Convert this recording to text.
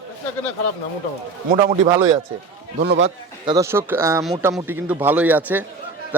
বেচা কেনা খারাপ না, মোটামুটি। মোটামুটি ভালোই আছে। ধন্যবাদ। তা দর্শক, মোটামুটি কিন্তু ভালোই আছে।